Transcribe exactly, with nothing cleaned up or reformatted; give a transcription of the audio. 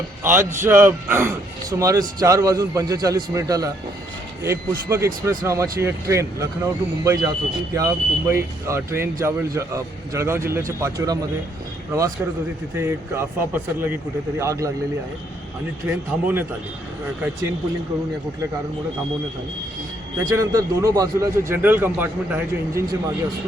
आज अ, सुमारे चार वाजून पंचेचाळीस मिनिटाला एक पुष्पक एक्सप्रेस नावाची एक ट्रेन लखनौ टू मुंबई जात होती. त्या मुंबई अ, ट्रेन ज्यावेळी ज अ, जळगाव जिल्ह्याच्या पाचोरामध्ये प्रवास करत होती, तिथे एक अफवा पसरला की कुठेतरी आग लागलेली आहे आणि ट्रेन थांबवण्यात आली. काय चेन पुलिंग करून या कुठल्या कारणामुळे थांबवण्यात आली. त्याच्यानंतर दोनों बाजूला जो जनरल कंपार्टमेंट आहे, जो इंजिनच्या मागे असतो.